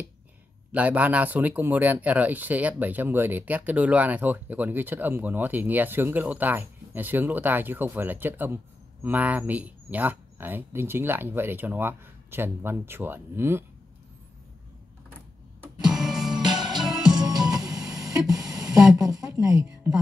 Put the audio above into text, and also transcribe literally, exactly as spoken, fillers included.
Đài Panasonic có model R X C S bảy trăm mười để test cái đôi loa này thôi. Thế còn cái chất âm của nó thì nghe sướng cái lỗ tai, nghe sướng lỗ tai chứ không phải là chất âm ma mị nhá. Đấy, đính chính lại như vậy để cho nó Trần Văn chuẩn. Này.